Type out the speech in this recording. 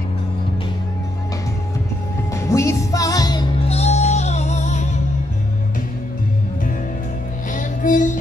We fight and.